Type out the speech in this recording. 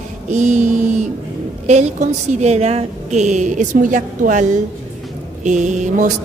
Y él considera que es muy actual mostrar.